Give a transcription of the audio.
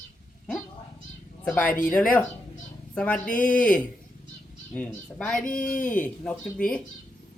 ฮะ สบายดีเร็วๆ สวัสดี สบายดี นกจุบี